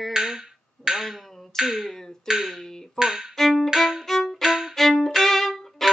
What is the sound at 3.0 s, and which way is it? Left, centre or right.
Music, centre.